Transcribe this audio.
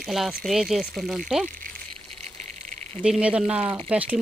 ఇలా స్ప్రే చేసుకుంటుంటే దీని మీద ఉన్న పెస్టులు.